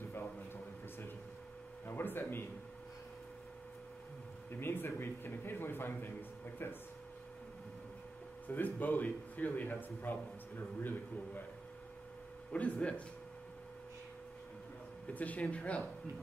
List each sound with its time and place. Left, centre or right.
1.9 s a sound: left
4.5 s a man's voice: left
8.5 s a man's voice: left
12.5 s speech: left
15.0 s speech: left